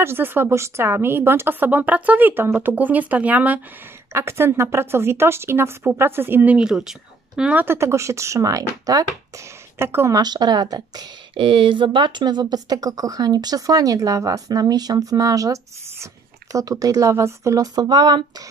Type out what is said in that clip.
Ze słabościami i bądź osobą pracowitą, bo tu głównie stawiamy akcent na pracowitość i na współpracę z innymi ludźmi. No to tego się trzymajmy, tak? Taką masz radę. Zobaczmy wobec tego, kochani, przesłanie dla Was na miesiąc marzec. Co tutaj dla Was wylosowałam.